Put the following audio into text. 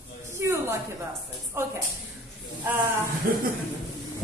You lucky bastards. Okay.